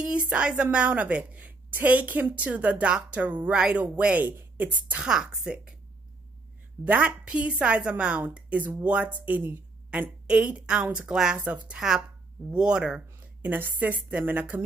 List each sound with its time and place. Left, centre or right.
0.0 s a woman's voice: centre
6.8 s a woman's voice: centre
13.5 s a woman's voice: right